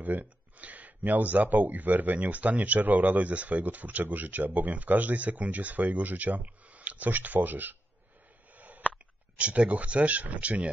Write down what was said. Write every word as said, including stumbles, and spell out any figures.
Miał zapał i werwę, nieustannie czerpał radość ze swojego twórczego życia, bowiem w każdej sekundzie swojego życia coś tworzysz. Czy tego chcesz, czy nie.